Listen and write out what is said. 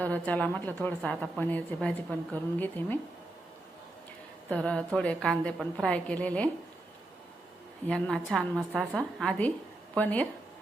तर चला म्हटलं थोडंसं आता पनीरची भाजी पण करून घेते मी. तर थोडे कांदे पण फ्राय केलेले, यांना छान मस्त असं आधी पनीर.